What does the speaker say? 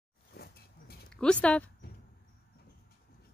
Gustav.